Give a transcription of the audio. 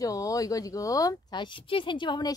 이거 지금 자 17cm 화분에.